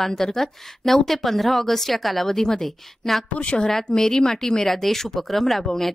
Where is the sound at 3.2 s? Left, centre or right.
Left.